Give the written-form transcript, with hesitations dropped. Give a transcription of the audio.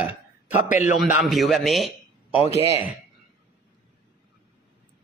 ถ้าเป็นลมดำผิวแบบนี้โอเค